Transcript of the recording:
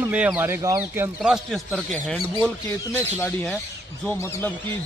में हमारे गांव के अंतर्राष्ट्रीय स्तर के हैंडबॉल के इतने खिलाड़ी हैं जो मतलब कि।